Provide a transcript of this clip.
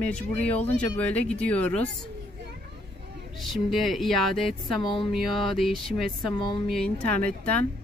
Mecburi olunca böyle gidiyoruz. Şimdi iade etsem olmuyor, değişim etsem olmuyor internetten.